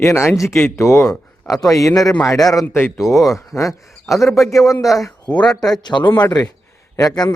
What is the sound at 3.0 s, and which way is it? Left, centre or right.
A man's voice, centre.